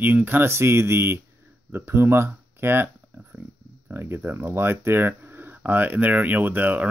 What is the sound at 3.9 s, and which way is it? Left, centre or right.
Speech, right.